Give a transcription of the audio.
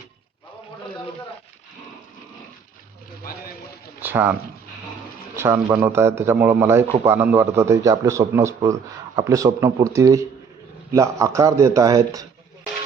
छान छान बनवत आहेत. त्याच्यामुळं मलाही खूप आनंद वाटत होता की आपले स्वप्नपूर्तीला आकार देत आहेत.